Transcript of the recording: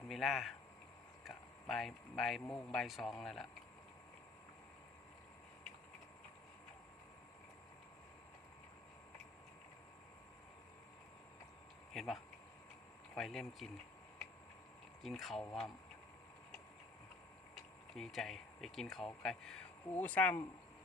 เวลา กะบ่ายโมงบ่าย 2แล้วล่ะ เห็นปะ ควายเล่มกิน กินเขาว่า ดีใจได้กินเขาไก่อู้ซ้ำ